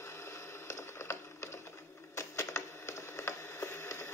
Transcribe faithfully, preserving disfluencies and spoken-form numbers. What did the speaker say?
(no speech)